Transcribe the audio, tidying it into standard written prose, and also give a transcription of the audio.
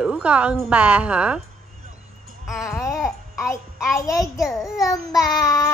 Con bà hả? À, chữ ông bà.